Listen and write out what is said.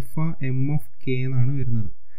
Alpha M of K എന്നാണ് വരുന്നത്.